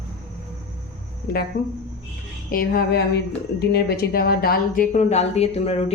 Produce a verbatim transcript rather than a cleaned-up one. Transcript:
দেখো, এইভাবে আমি দিনের বেঁচে দেওয়া ডাল, যে কোনো ডাল দিয়ে তোমরা রুটি।